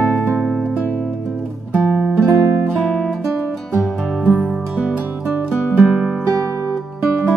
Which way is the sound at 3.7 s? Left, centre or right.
Centre.